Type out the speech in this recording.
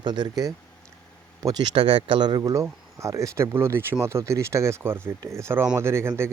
আপনাদেরকে 25 টাকা এক কালারেরগুলো, আর স্টেপগুলো দিচ্ছি মাত্র 30 টাকা স্কোয়ার ফিট। এছাড়াও আমাদের এখান থেকে।